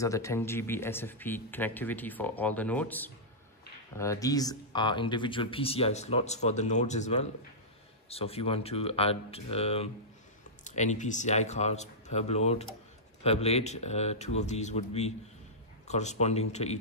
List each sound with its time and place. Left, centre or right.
0.0 s speech: centre